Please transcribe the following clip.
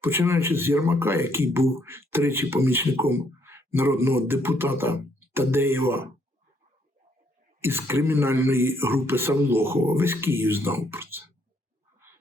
Починаючи з Єрмака, який був тричі помічником народного депутата Тадеєва із кримінальної групи Савлохова, весь Київ знав про це.